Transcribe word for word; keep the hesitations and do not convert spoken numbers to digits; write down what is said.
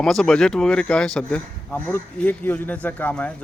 कामाचं बजेट वगैरे काय आहे सध्या? अमृत एक योजनेचं काम आहे.